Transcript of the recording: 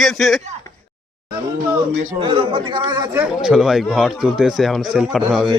গেছে। চলো ভাই, ঘর তুলতে এসে এখন সেল ফাটানো হবে।